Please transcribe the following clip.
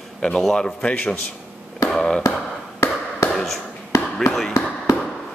And a lot of patience is really.